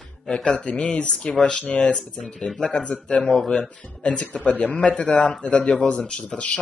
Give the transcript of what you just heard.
Karty miejskie właśnie, specjalnie tutaj plakat ZTM-owy, encyklopedia metra, radiowozem przed Warszawą.